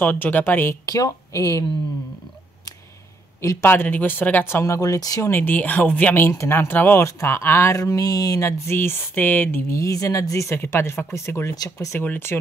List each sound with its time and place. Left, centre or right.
0.0 s speech: left
0.8 s speech: left
3.6 s speech: left
4.7 s speech: left
5.3 s speech: left
6.3 s a sound: left
6.7 s speech: left
7.0 s a sound: left
7.8 s a sound: left
10.5 s a sound: left
11.5 s speech: left
12.0 s speech: left